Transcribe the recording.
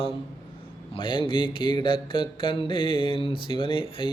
மயங்கி கிடக்க கண்டேன் சிவனே.